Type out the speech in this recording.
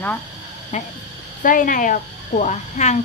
Nó. Đấy. Dây này của hàng.